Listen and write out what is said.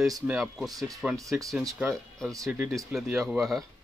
इसमें आपको 6.6 इंच का LCD display दिया हुआ है।